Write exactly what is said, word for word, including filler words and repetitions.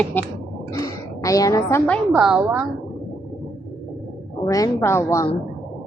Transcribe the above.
Ayan, nasaan ba yung bawang? When bawang?